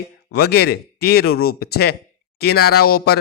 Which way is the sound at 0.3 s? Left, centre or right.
Left.